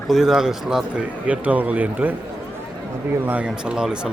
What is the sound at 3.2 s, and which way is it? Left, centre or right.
Speech, centre.